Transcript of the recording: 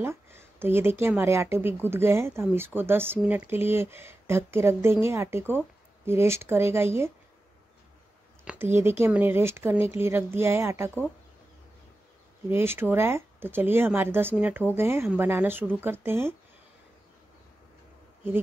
तो ये देखिए हमारे आटे भी गुद गए हैं। तो हम इसको 10 मिनट के लिए ढक के रख देंगे आटे को, ये रेस्ट करेगा ये। तो ये देखिए मैंने रेस्ट करने के लिए रख दिया है आटा को, रेस्ट हो रहा है। तो चलिए हमारे 10 मिनट हो गए हैं, हम बनाना शुरू करते हैं। ये।